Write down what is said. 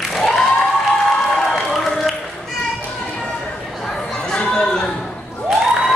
Jessica Lim.